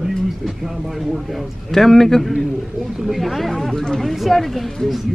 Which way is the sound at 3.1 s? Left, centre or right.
Centre.